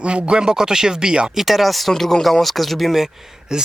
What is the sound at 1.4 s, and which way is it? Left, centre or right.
Speech, centre.